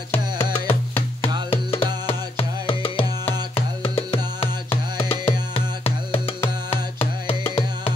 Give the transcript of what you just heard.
Jaya Kala Jaya Kala Jaya Kala Jaya.